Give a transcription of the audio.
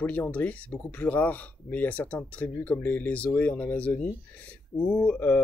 polyandrie, c'est beaucoup plus rare, mais il y a certaines tribus comme les Zoé en Amazonie, où